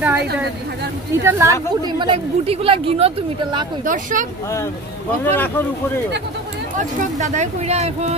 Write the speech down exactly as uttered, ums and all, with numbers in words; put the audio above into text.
এটা লাখ বুটি, মানে বুটিগুলা গিনো তুমি, এটা লাখ। দর্শক, লাখের উপরে। দর্শক, দাদাই কইরা এখন।